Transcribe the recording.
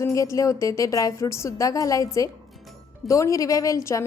घेतले होते ते ड्रायफ्रूट्ससुद्धा घालायचे. 2 हिरव्या वेलच्या.